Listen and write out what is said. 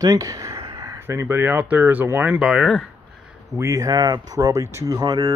Think if anybody out there is a wine buyer, we have probably 200.